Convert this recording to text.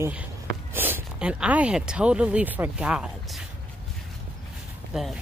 And I had totally forgot that.